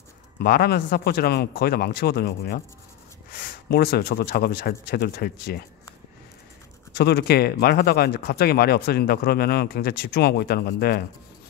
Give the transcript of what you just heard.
말하면서 사포질하면 거의 다 망치거든요, 보면. 모르겠어요. 저도 작업이 잘 제대로 될지. 저도 이렇게 말하다가 이제 갑자기 말이 없어진다 그러면은 굉장히 집중하고 있다는 건데.